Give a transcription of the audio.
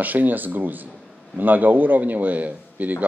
Отношения с Грузией. Многоуровневые переговоры.